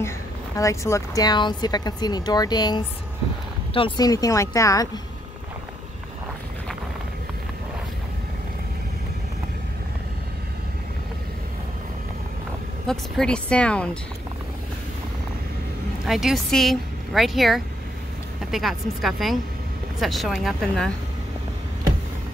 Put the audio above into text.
I like to look down, see if I can see any door dings. Don't see anything like that. Looks pretty sound. I do see right here that they got some scuffing. Is that showing up in the...